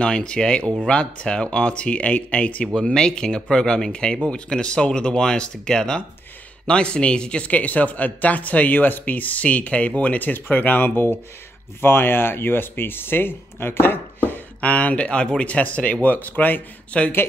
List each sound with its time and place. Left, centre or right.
0.0 s speech: centre
2.7 s speech: centre; by 13.9 s left
14.2 s speech: left
16.9 s speech: left